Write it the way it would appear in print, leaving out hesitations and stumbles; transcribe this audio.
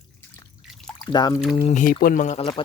Daming hipon mga kalapatids.